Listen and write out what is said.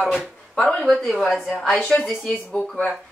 Пароль. Пароль в этой вазе. А еще здесь есть буквы.